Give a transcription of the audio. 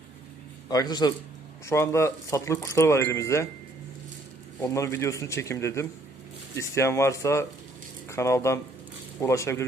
Arkadaşlar, şu anda satılık kuşlar var elimizde. Onların videosunu çekim dedim. İsteyen varsa kanaldan ulaşabilir.